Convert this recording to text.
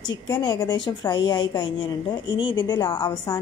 Chicken ഏകദേശം fry ആയി കഴിഞ്ഞിട്ടുണ്ട്. ഇനി ഇതിന്റെ അവസാനം.